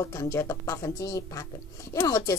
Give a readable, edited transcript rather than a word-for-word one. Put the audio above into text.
近住係100%嘅，因為我隻。